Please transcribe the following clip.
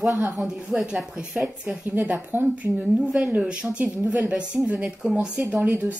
Avoir un rendez-vous avec la préfète, car il venait d'apprendre qu'une nouvelle chantier d'une nouvelle bassine venait de commencer dans les deux